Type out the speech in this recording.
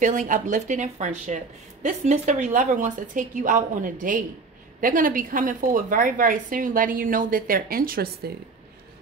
Feeling uplifted in friendship. This mystery lover wants to take you out on a date. They're going to be coming forward very, very soon, letting you know that they're interested.